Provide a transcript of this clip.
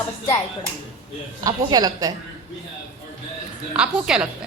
बच्चा है थोड़ा. आपको क्या लगता है? आपको क्या लगता है?